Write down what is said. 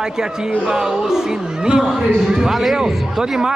Like, ativa o sininho. Valeu, tô demais.